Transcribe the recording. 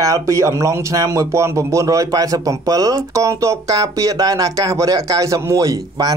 កាលពីអំឡុងឆ្នាំ1987 កងទ័ពការពារដែនអាកាសវរៈ91បាន។